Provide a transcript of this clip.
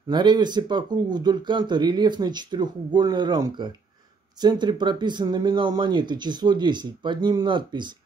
На реверсе по кругу вдоль канта рельефная четырехугольная рамка. В центре прописан номинал монеты, число 10. Под ним надпись.